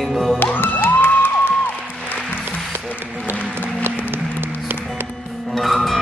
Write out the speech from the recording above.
Separating trees from.